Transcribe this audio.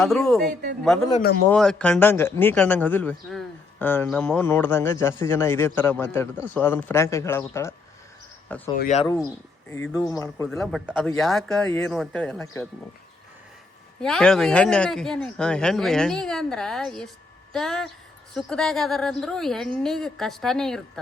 ಆದ್ರೂ ಮೊದಲು ನಮ್ಮವ್ವ ಕಂಡಂಗ, ನೀ ಕಂಡಂಗ ಹೌದಿಲ್ವೇ? ನಮ್ಮವ್ವ ನೋಡ್ದಂಗ ಜಾಸ್ತಿ ಜನ ಇದೇ ಥರ ಮಾತಾಡ್ತಾರೆ. ಸೊ ಅದನ್ನ ಫ್ರ್ಯಾಂಕ್ ಆಗಿ ಹೇಳಾಕತ್ತಾಳ. ಸೊ ಯಾರೂ ಇದು ಮಾಡ್ಕೊಳ್ಳೋದಿಲ್ಲ. ಬಟ್ ಅದು ಯಾಕ ಏನು ಅಂತೇಳಿ ಎಲ್ಲ ಕೇಳ್ತೀನಿ ನೋಡ್ರಿ. ಹೇಳ್ಬೇ, ಹೆಣ್ಣು ಯಾಕೆ? ಹಾಂ, ಹೆಣ್ಣು ಬೇ, ಹೆಣ್ಣು. ಹೆಣ್ಣಿಗಂದ್ರ ಎಷ್ಟ ಸುಖದಾಗ ಅದಾರಂದ್ರು ಹೆಣ್ಣಿಗೆ ಕಷ್ಟನೇ ಇರ್ತದ.